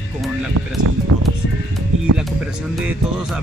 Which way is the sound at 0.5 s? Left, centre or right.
Right.